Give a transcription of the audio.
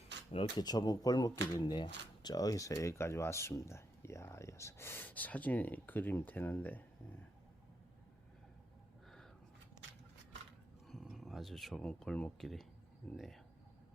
이렇게 좁은 골목길이 있네요. 저기서 여기까지 왔습니다. 이야, 사진 그림 되는데 아주 좁은 골목길이 있네요.